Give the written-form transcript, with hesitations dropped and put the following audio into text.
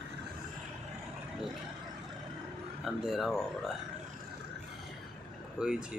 देखिए अंधेरा हुआ पड़ा है, कोई चीज।